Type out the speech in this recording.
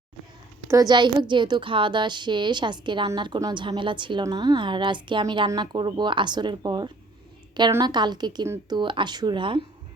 তো যাই হোক, যেহেতু খাওয়া দাওয়া শেষ, আজকে রান্নার কোনো ঝামেলা ছিল না। আর আজকে আমি রান্না করব আসরের পর, কেননা কালকে কিন্তু আশুরা।